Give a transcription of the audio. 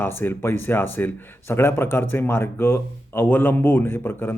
असेल, पैसे असेल, सगळ्या प्रकारचे मार्ग अवलंबून हे प्रकरण.